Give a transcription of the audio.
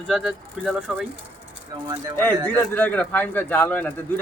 যা যা খুলালো সবাই। এই দুইটা দুইটা করে ফাইম কা জাল হয় না তো দুইটা।